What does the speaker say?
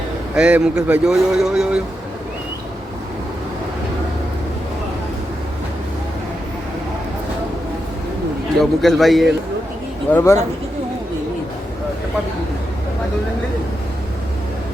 એ મુકેશભાઈ, જો જો જો જો જો જો મુકેશભાઈ એ બરોબર.